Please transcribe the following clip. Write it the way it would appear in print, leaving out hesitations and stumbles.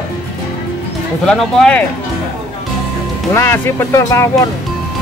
Dodolan apa ae? Nasi pecel rawon.